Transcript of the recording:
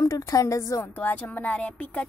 To thunder zone. तो आज हम बना रहे हैं पिकाचू।